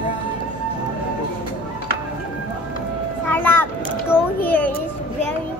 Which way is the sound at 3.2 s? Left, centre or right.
Centre.